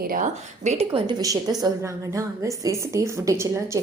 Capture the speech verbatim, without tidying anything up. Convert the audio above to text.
நேராக வீட்டுக்கு வந்து விஷயத்த சொல்கிறாங்கன்னா அங்கே சிசிடிவி ஃபுட்டேஜ் எல்லாம் செக்.